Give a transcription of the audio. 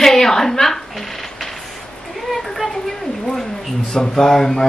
Ej, on mach. Какая-то ненадежная. Sometime.